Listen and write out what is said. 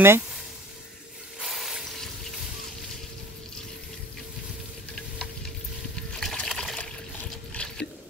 में।